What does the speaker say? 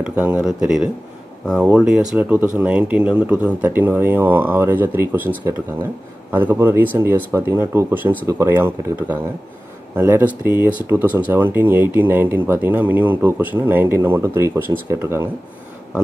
கேட்டிருக்காங்கிறது தெரியுது. ஓல்டு இயர்ஸில் 2019லேருந்து 2013 வரையும் ஆவரேஜாக 3 கொஷின்ஸ் கேட்டிருக்காங்க. அதுக்கப்புறம் ரீசெண்ட் இயர்ஸ் பார்த்தீங்கன்னா 2 கொஷின்ஸுக்கு குறையாமல் கேட்டுக்கிட்டு இருக்காங்க. Latest 3 years 2017, 18, 19 பார்த்தீங்கன்னா மினிமம் 2 கொஷின், 19ல் மட்டும் 3 கொஷின்ஸ் கேட்டிருக்காங்க.